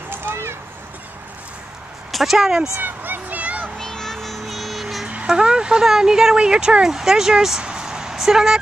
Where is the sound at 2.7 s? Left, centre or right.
Right.